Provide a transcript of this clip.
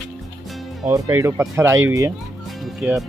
और कई पत्थर आई हुई है।